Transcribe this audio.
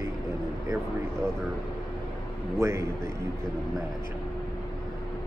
And in every other way that you can imagine.